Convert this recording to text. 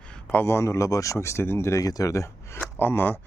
Havva Nur'la barışmak istediğini dile getirdi. Ama